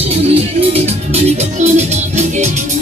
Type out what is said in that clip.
(no speech)